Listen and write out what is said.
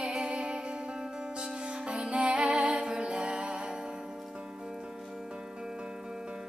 I never left.